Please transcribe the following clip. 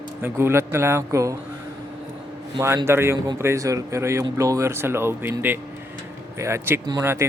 Nagulat na lang ako. Maandar yung compressor pero yung blower sa loob hindi. Kaya check muna natin.